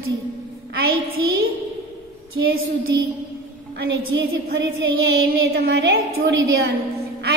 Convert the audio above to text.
આઈથી જે સુધી અને જેથી ફરીથી અહીંયા એને તમારે જોડી દેવાનું. આ.